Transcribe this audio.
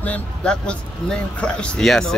That was named Christ. Yes,